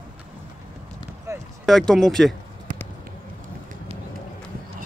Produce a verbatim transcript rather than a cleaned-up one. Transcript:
Avec ton bon pied.